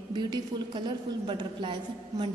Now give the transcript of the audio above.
Beautiful colourful butterflies.